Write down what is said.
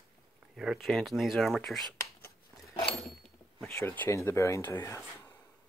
You're changing these armatures, make sure to change the bearing too.